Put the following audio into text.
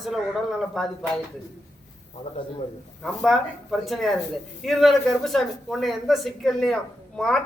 சில உடல்நல பாதிப்பு ஆகிட்டு இருக்கு. ரொம்ப பிரச்சனையா இருக்குது. இருந்தாலும் கருப்பசாமி உன்னை எந்த சிக்கல்லையும்.